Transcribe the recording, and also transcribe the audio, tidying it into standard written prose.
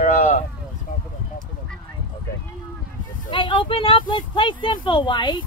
Okay. Hey, open up. Let's play simple, White.